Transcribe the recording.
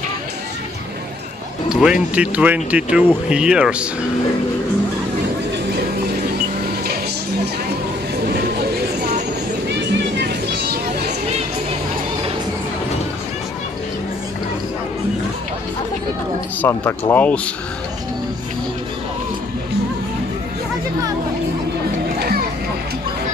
2022 years. Santa Claus.